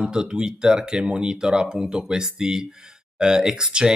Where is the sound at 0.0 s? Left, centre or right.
Right.